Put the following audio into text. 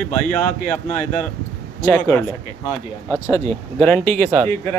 भाई आके अपना इधर चेक कर ले। सके। हाँ जी, हाँ जी। अच्छा जी, गारंटी के साथ। जी।